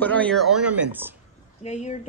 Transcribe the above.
Put on your ornaments. Yeah, you're.